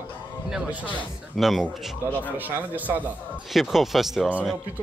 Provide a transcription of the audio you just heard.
Nema šanse. Nemoguće. Da, Fresh Island je sada. Hip hop festival, oni.